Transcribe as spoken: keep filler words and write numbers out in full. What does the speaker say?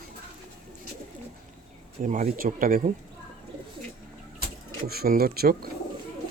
এই মাদির চোখটা দেখুন, খুব সুন্দর চোখ।